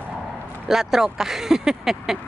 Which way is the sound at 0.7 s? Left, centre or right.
Centre.